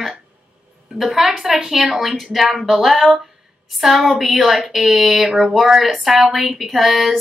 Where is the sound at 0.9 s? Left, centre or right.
Centre.